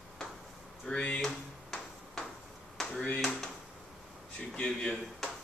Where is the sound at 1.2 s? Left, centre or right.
Centre.